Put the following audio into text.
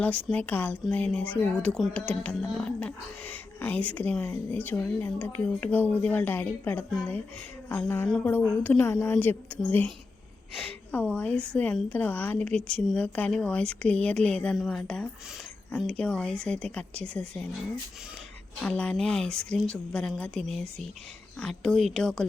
వస్తున్నాయి, కాలుతున్నాయి అనేసి ఊదుకుంటూ తింటుంది అనమాట ఐస్ క్రీమ్ అనేది. చూడండి ఎంత క్యూట్గా ఊది వాళ్ళ డాడీకి పెడుతుంది. వాళ్ళ నాన్న కూడా ఊదు నాన్న అని చెప్తుంది. ఆ వాయిస్ ఎంత బాగా అనిపించిందో, కానీ వాయిస్ క్లియర్ లేదనమాట. అందుకే వాయిస్ అయితే కట్ చేసేసాను. అలానే ఐస్ క్రీమ్ శుభ్రంగా తినేసి అటు ఇటు ఒక.